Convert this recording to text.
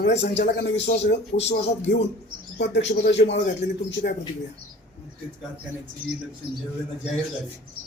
सगळ्या संचालकांना विश्वासात घेऊन उपाध्यक्षपदाची माळ घातलेली, तुमची काय प्रतिक्रिया? नुकतीच कारखान्याचे इलेक्शन ज्या वेळेला जाहीर झाले.